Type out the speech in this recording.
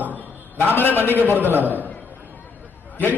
ராமரே மன்னிக்க போறதில்ல அவர்.